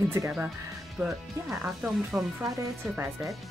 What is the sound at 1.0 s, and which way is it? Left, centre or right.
Speech, centre.